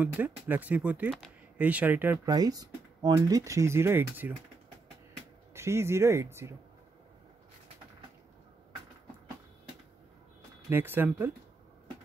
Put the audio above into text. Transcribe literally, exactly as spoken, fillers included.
মধ্যে লক্ষ্মীপতির এই শাড়িটার price only three zero eight zero, three zero eight zero. Next sample.